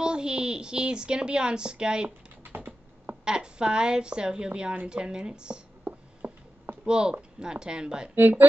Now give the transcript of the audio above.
He's gonna be on Skype at 5, so he'll be on in 10 minutes. Well, not 10, but.